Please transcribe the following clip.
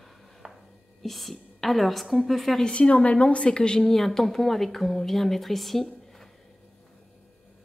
Ici. Alors, ce qu'on peut faire ici, normalement, c'est que j'ai mis un tampon avec qu'on vient mettre ici.